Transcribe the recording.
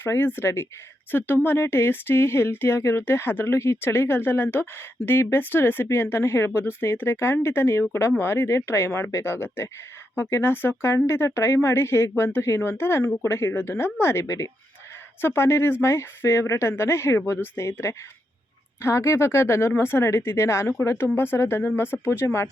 Fry is ready. So ತುಂಬಾ tasty, ಹೆಲ್ತಿಯಾಗಿರುತ್ತೆ. ಅದರಲ್ಲೂ ಈ ಚಳಿಗಾಲದಲ್ಲಂತೂ the best recipe ಅಂತಲೇ ಹೇಳ್ಬೋದು ಸ್ನೇಹಿತರೆ. ಖಂಡಿತ ನೀವು ಕೂಡ ಮರೀದೆ ಟ್ರೈ ಮಾಡಬೇಕಾಗತ್ತೆ, ಓಕೆನಾ? ಸೊ ಖಂಡಿತ ಟ್ರೈ ಮಾಡಿ ಹೇಗೆ ಬಂತು ಏನು ಅಂತ ನನಗೂ ಕೂಡ ಹೇಳೋದನ್ನು ಮರಿಬೇಡಿ. So paneer is my favourite ಅಂತಲೇ ಹೇಳ್ಬೋದು ಸ್ನೇಹಿತರೆ. ಹಾಗೆ ಇವಾಗ ಧನುರ್ಮಾಸ ನಡೀತಿದೆ. ನಾನು ಕೂಡ ತುಂಬ ಸಲ ಧನುರ್ಮಾಸ ಪೂಜೆ.